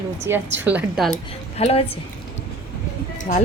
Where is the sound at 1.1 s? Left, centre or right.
Left.